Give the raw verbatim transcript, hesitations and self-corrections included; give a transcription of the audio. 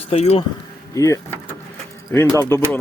Стою, і він дав добро.